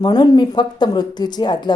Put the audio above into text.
म्हणून मी फक्त मृत्यूची.